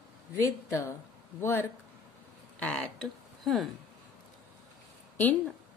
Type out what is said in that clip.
with the work at home. In